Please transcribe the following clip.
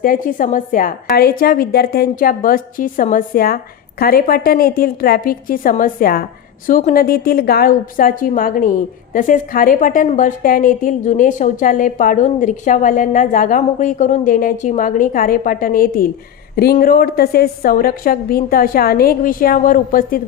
रस्त्याची समस्या, शाळेच्या विद्यार्थ्यांच्या बसची समस्या, खारेपाटण येथील ट्रॅफिकची समस्या, सूक नदीतील गाळ उपसाची मागणी, तसेच खारेपाटण बस स्टँड येथील जुने शौचालय पाडून रिक्षावाल्यांना जागा मोकळी करून देण्याची मागणी, खारेपाटण येथील रिंग रोड तसेच संरक्षक भिंत अशा अनेक विषयांवर उपस्थित.